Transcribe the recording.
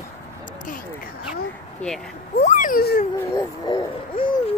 That cow? Yeah.